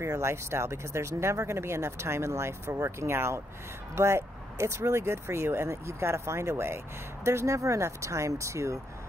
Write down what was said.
Your lifestyle, because there's never going to be enough time in life for working out, but it's really good for you and you've got to find a way. There's never enough time to